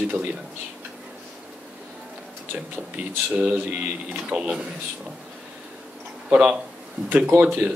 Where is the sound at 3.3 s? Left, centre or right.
Right.